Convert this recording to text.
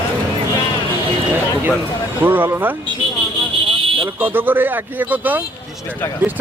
খুবই ভালো না? তাহলে কত করে একই কত? 20 টাকা। 20।